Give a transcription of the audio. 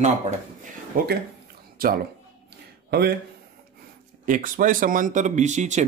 ના પડે. ઓકે, ચાલો, હવે XY સમાંતર બીસી છે.